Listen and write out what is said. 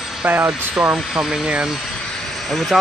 bad storm coming in. And without